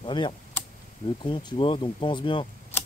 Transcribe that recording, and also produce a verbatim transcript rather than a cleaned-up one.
Ah merde, le con, tu vois, donc pense bien.